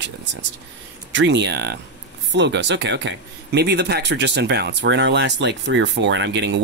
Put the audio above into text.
Incensed. Dreamia. Flogos. Okay, okay. Maybe the packs are just in balance. We're in our last, like, 3 or 4, and I'm getting